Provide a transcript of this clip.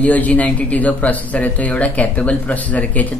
Helio G90T जो processor आहे तो एवढा कॅपेबल प्रोसेसर आहे की याच्यात.